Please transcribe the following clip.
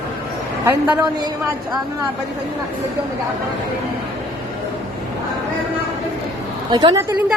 Kayong dalawa ni Madge, ano na, pwede sa inyo na, ilog yung nag-aabang kayo. O, ikaw na, Ate Linda.